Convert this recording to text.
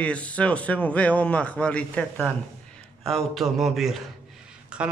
Sve u svemu veoma kvalitetan automobil.